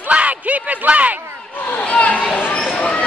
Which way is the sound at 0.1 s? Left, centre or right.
Right.